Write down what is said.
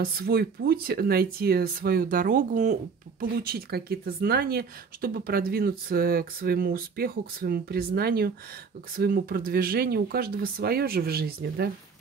Свой путь, найти свою дорогу, получить какие-то знания, чтобы продвинуться к своему успеху, к своему признанию, к своему продвижению. У каждого свое же в жизни, да?